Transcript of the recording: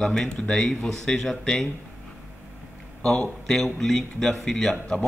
Daí você já tem o teu link de afiliado, tá bom?